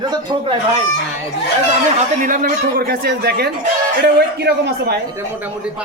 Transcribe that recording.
এটা তো ঠোকরাই ভাই। হ্যাঁ, এই যে আমি হাতে নিলাম না, আমি ঠোকর খাচ্ছি। এই দেখেন, এটা ওয়েট কিরকম আছে ভাই? এটা মোটামুটি।